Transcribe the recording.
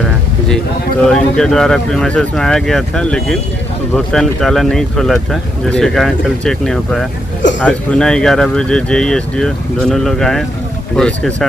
हैं जी। तो इनके द्वारा प्रीमाइसेस में आया गया था, लेकिन उपभोक्ता ने ताला नहीं खोला था, जिसके कारण कल चेक नहीं हो पाया। आज पुनः 11 बजे JE SDO दोनों लोग आए फोर्स के साथ।